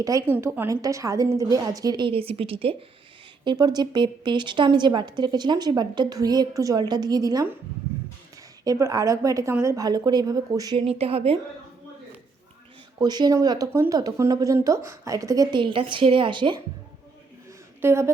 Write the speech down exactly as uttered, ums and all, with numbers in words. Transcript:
এটাই কিন্তু অনেকটা স্বাদ এনে দেবে আজকের এই রেসিপিটিতে। এরপর যে পেস্টটা আমি যে বাটিতে রেখেছিলাম সেই বাটিটা ধুয়ে একটু জলটা দিয়ে দিলাম। এরপর আরও একবার এটাকে আমাদের ভালো করে এইভাবে কষিয়ে নিতে হবে। কষিয়ে নেবো যতক্ষণ ততক্ষণ না পর্যন্ত এটা থেকে তেলটা ছেড়ে আসে। তো এভাবে।